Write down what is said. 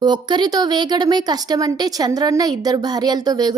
ఒక్కరితో వేగడమే కష్టమంటే చంద్రన్న ఇద్దరు భార్యలతో.